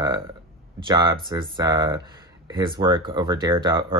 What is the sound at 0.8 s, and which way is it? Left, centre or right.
Speech, centre.